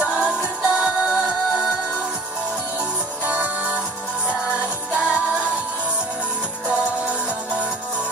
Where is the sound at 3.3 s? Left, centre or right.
Centre.